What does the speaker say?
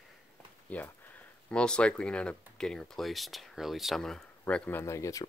Yeah, most likely gonna end up getting replaced, or at least I'm gonna recommend that it gets replaced.